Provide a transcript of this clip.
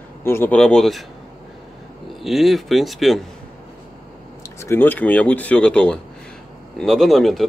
Нужно поработать. И, в принципе, с клиночками у меня будет все готово. На данный момент.